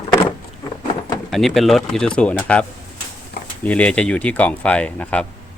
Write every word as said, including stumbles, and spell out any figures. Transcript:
อันนี้เป็นรถอีซูซุนะครับ รีเลย์จะอยู่ที่กล่องไฟนะครับ